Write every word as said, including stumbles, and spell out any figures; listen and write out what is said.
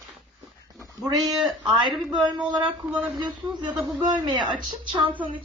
Burayı ayrı bir bölme olarak kullanabiliyorsunuz ya da bu bölmeyi açıp çantanın